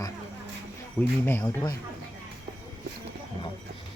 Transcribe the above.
อุ้ยมีแมวด้วย